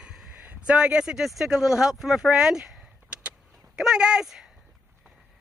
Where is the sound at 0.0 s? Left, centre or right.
Centre.